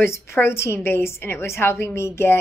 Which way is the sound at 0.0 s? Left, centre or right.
Left.